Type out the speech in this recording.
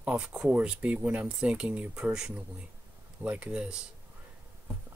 Of course, be when I'm thanking you personally, like this.